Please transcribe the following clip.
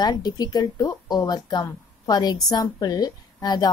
Difficult to overcome. For example, the